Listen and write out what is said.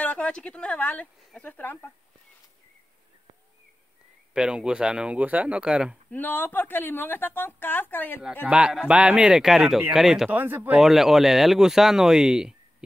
Pero con el chiquito no se vale, eso es trampa. Pero un gusano es un gusano, Caro. No, porque el limón está con cáscara y el Va, mire, Carito, Carito. Entonces, pues. O le da el gusano y